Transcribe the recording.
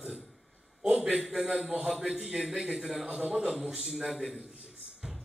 O beklenen muhabbeti yerine getiren adama da muhsinler denir diyeceksin.